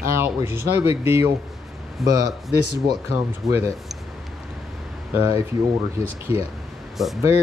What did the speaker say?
out, which is no big deal, but this is what comes with it if you order his kit. But very,